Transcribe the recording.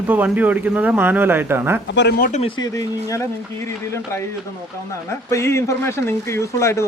ഇപ്പോൾ വണ്ടി ഓടിക്കുന്നത് മാനുവലായിട്ടാണ്. അപ്പോൾ റിമോട്ട് മിസ് ചെയ്ത് കഴിഞ്ഞാൽ നിങ്ങൾക്ക് ഈ രീതിയിലും ട്രൈ ചെയ്ത് നോക്കാവുന്നതാണ്. അപ്പോൾ ഈ ഇൻഫർമേഷൻ നിങ്ങൾക്ക് യൂസ്ഫുൾ ആയിട്ട്